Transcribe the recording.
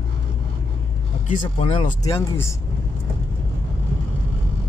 Aquí se ponían los tianguis.